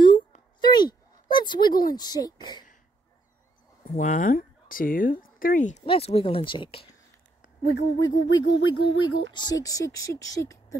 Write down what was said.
2, 3. Let's wiggle and shake. 1, 2, 3. Let's wiggle and shake. Wiggle, wiggle, wiggle, wiggle, wiggle. Shake, shake, shake, shake. The